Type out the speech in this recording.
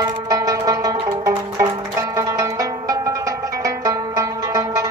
(no speech)